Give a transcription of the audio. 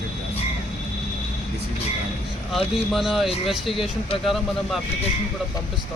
అది మన ఇన్వెస్టిగేషన్ ప్రకారం మనం అప్లికేషన్ కూడా పంపిస్తాం.